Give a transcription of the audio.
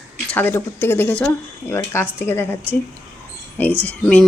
ছাদের উপর থেকে দেখেছো, এবার কাছ থেকে দেখাচ্ছি। এই যে মেন।